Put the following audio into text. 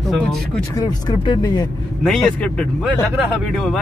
तो कुछ स्क्रिप्टेड नहीं है। नहीं है स्क्रिप्टेड, मुझे लग रहा है वीडियो में।